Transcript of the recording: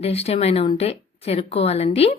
Dust ఏమైనా ఉంటే చెరుక్కోవాలండి.